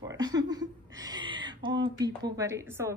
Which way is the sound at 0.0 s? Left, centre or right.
Centre.